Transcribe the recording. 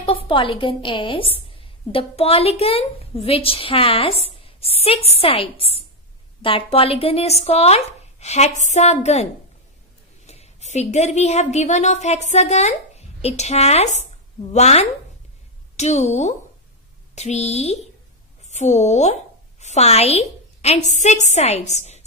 Of polygon is the polygon which has 6 sides. That polygon is called hexagon. Figure we have given of hexagon. It has 1, 2, 3, 4, 5 and 6 sides.